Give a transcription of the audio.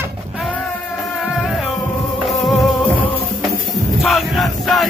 Talking outside.